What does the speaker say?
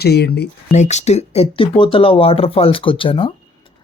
చేయండి. నెక్స్ట్ ఎత్తిపోతల వాటర్ ఫాల్స్కి వచ్చాను.